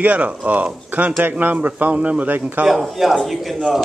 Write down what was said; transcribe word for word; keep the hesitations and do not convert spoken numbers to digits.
You got a uh, contact number, phone number they can call? Yeah, yeah, you can. Uh,